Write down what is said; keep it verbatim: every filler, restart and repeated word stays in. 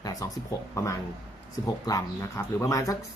แปด สอง สิบหก ประมาณ สิบหก กรัมนะครับ หรือประมาณสัก